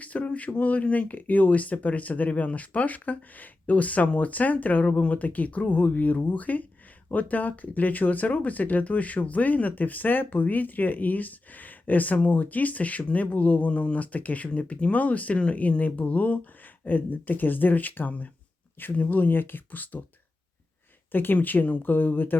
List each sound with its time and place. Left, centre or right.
0.0 s speech: left
21.1 s speech: left